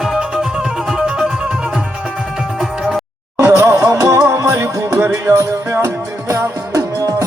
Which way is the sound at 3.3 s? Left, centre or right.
Right.